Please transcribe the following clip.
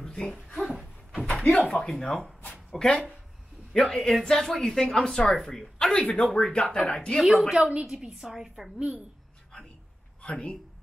Ruthie, you don't fucking know, okay? You know, and if that's what you think, I'm sorry for you. I don't even know where you got that idea from. You don't need to be sorry for me. Honey, honey.